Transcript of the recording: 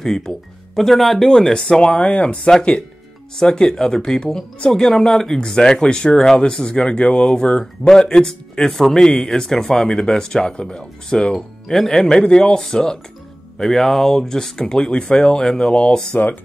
People. But they're not doing this, so I am. Suck it. Suck it, other people. So again, I'm not exactly sure how this is going to go over, but for me, it's going to find me the best chocolate milk. So, and maybe they all suck. Maybe I'll just completely fail and they'll all suck.